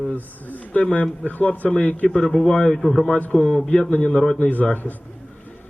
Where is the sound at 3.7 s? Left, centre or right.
Left.